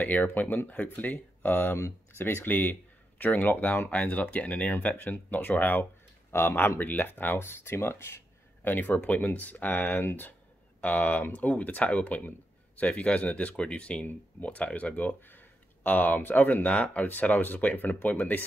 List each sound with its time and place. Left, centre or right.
0.0 s speech: left
1.8 s speech: left
2.2 s speech: left
8.6 s speech: left